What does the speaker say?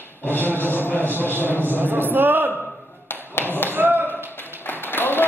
Қошемет жасап қоямыз спортшыларымызға. Қазақстан!